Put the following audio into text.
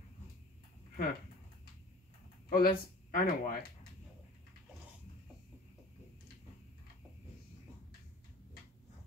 Huh. Oh, that's... I know why.